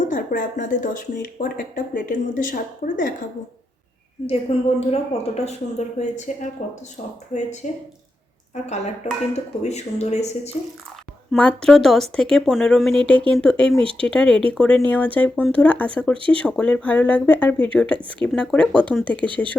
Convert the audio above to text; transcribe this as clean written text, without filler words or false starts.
তারপরে আপনাদের 10 মিনিট পর একটা প্লেটের মধ্যে সার্ভ করে দেখাবো। দেখুন বন্ধুরা, কতটা সুন্দর হয়েছে আর কত সফট হয়েছে, আর কালারটাও কিন্তু খুবই সুন্দর এসেছে। মাত্র 10 থেকে 15 মিনিটে কিন্তু এই মিষ্টিটা রেডি করে নেওয়া যায় বন্ধুরা। আশা করছি সকলের ভালো লাগবে। আর ভিডিওটা স্কিপ না করে প্রথম থেকে শেষ।